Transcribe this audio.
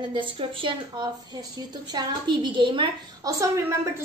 In the description of his YouTube channel, PB Gamer. Also remember to